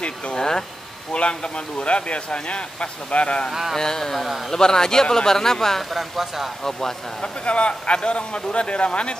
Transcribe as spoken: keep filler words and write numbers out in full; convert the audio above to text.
Itu Hah? Pulang ke Madura biasanya pas Lebaran. Ah, ya. Lebaran. Lebaran haji apa Lebaran apa? Lebaran puasa. Oh, puasa. Tapi kalau ada orang Madura daerah mana?